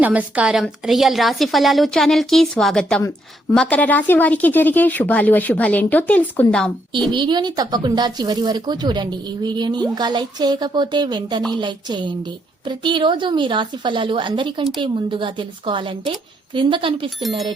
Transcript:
నమస్కారం. రియల్ రాశి ఫలాలు ఛానల్ కి స్వాగతం. మకర రాశి వారికి జరిగే శుభాలు అశుభాలేంటో తెలుసుకుందాం. ఈ వీడియోని తప్పకుండా చివరి వరకు చూడండి. ఈ వీడియోని ఇంకా లైక్ చేయకపోతే వెంటనే లైక్ చేయండి. ప్రతిరోజు మీ రాశి ఫలాలు అందరికంటే ముందుగా తెలుసుకోవాలంటే క్రింద కనిపిస్తున్న రెడ్